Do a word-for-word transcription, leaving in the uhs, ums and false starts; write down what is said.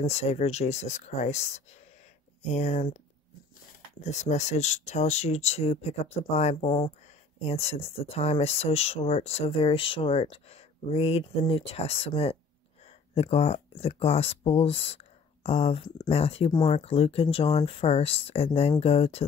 And Savior Jesus Christ. And this message tells you to pick up the Bible, and since the time is so short, so very short, read the New Testament, the, Go- the Gospels of Matthew, Mark, Luke, and John first, and then go to